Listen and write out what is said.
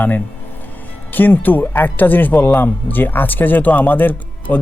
জানেন। কিন্তু একটা জিনিস বললাম যে আজকে যেহেতু আমাদের